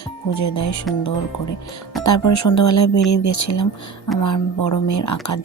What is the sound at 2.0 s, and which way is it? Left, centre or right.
Speech, left.